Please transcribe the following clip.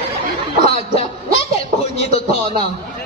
Aja, nggak telepon itu tonang.